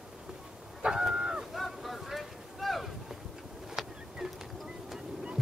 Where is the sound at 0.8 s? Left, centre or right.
Centre.